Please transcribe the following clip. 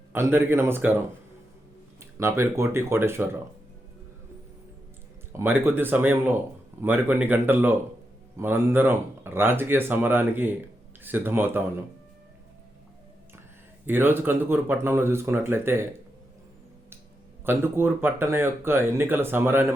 అందరికీ నమస్కారం. నా పేరు కోటి కోటేశ్వరరావు. మరికొద్ది సమయంలో, మరికొన్ని గంటల్లో మనందరం రాజకీయ సమరానికి సిద్ధమవుతా ఉన్నాం. ఈరోజు కందుకూరు పట్టణంలో చూసుకున్నట్లయితే, కందుకూరు పట్టణం యొక్క ఎన్నికల సమరాన్ని.